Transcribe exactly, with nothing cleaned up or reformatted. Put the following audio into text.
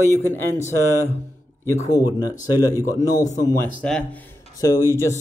You can enter your coordinates. So look, you've got north and west there. So you just